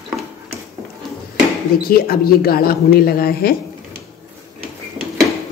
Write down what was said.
देखिए अब ये गाढ़ा होने लगा है।